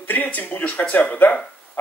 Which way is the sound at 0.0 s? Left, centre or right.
Left.